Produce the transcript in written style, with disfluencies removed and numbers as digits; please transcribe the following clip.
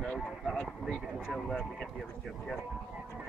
But I'll leave it until we get the others jumped, yeah.